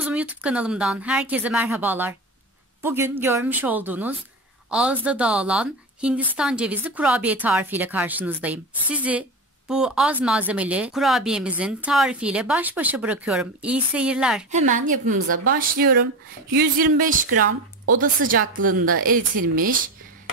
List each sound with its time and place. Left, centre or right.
0.0 s a woman's voice: centre
14.5 s speech: centre